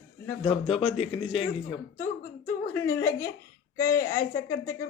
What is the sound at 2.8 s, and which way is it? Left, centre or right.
Speech, centre.